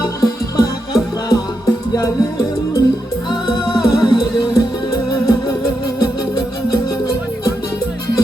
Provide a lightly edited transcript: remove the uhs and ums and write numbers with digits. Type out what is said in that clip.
มากับฟ้าอย่าลืมอ้ายเด้อ